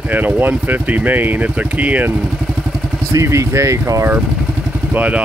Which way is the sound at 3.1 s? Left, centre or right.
Right.